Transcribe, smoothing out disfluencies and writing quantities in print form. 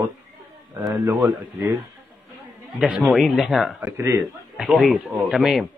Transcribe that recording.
اللي هو الاكرير. ده اسمه إيه اللي إحنا؟ اكرير. اكرير. تمام.